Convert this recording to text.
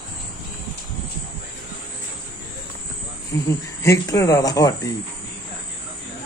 எக்லடாடா வாட்டி.